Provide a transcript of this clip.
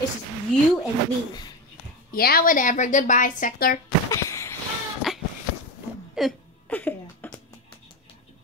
It's just you and me. Yeah, whatever. Goodbye, sucker. Yeah.